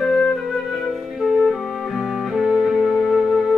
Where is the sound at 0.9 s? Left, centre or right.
Centre.